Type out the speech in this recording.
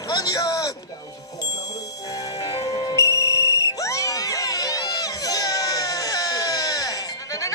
O nie!